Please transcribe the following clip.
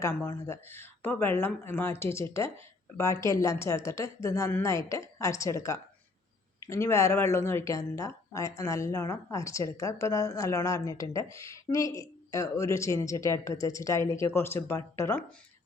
പോണത്. അപ്പോൾ വെള്ളം മാറ്റി വെച്ചിട്ട് ബാക്കിയെല്ലാം ചേർത്തിട്ട് ഇത് നന്നായിട്ട് അരച്ചെടുക്കാം. ഇനി വേറെ വെള്ളമൊന്നും ഒഴിക്കാണ്ട, നല്ലോണം അരച്ചെടുക്കുക. ഇപ്പോൾ നല്ലോണം അരഞ്ഞിട്ടുണ്ട്. ഇനി ഒരു ചീനച്ചട്ടി അടുപ്പത്ത് വെച്ചിട്ട് അതിലേക്ക് കുറച്ച് ബട്ടറും